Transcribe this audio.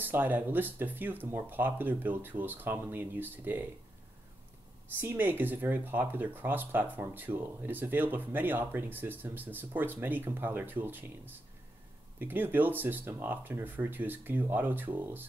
Slide, I've listed a few of the more popular build tools commonly in use today. CMake is a very popular cross-platform tool. It is available for many operating systems and supports many compiler toolchains. The GNU build system, often referred to as GNU AutoTools,